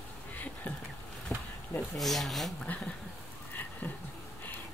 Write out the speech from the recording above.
เลิกพยายามแล้ว